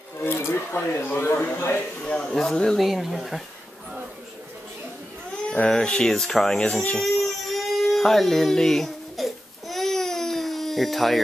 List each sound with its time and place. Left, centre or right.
0.2 s a sound: left
0.7 s speech: left
1.6 s speech: left
2.0 s speech: centre
5.5 s speech: centre
7.0 s a sound: centre